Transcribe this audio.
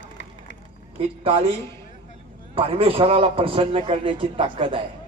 ही टाळी परमेश्वराला प्रसन्न करण्याची ताकद आहे.